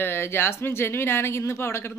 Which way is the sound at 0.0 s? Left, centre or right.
Left.